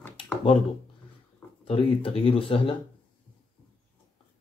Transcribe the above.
برضو طريقة تغييره سهلة.